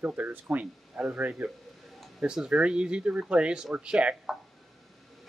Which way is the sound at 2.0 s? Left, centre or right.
Centre.